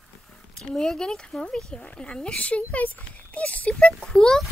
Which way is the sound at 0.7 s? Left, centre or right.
Centre.